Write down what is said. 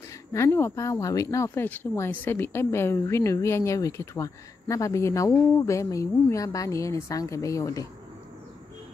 Na ne ɔbaa ware na ɔfa akyire nwan sɛbi ɛbɛwe no we ɛnyɛ we ketewa na ba bɛyɛ na wo bɛrima yi wo nua baa na ɛyɛ ne saa nka ɛbɛyɛ wo dɛ.